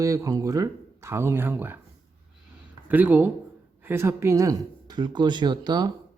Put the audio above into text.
광고를 다음에 한 거야. 그리고 회사 B는 둘 것이었다.